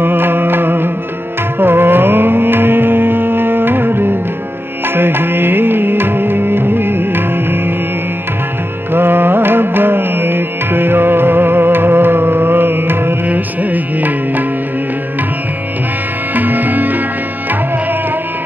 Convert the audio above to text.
और सही, काबा एक और सही।